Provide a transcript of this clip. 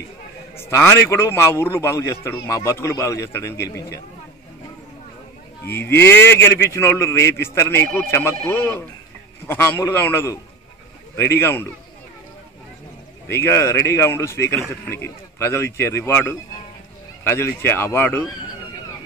స్థానికుడు మా ఊర్లు బాగు చేస్తాడు, మా బతుకులు బాగు చేస్తాడని గెలిపించారు. ఇదే గెలిపించిన వాళ్ళు రేపిస్తారు నీకు చెమక్కు మామూలుగా ఉండదు. రెడీగా ఉండు, రెడీగా ఉండు స్వీకరించడానికి. ప్రజలు ఇచ్చే రివార్డు, ప్రజలు ఇచ్చే అవార్డు.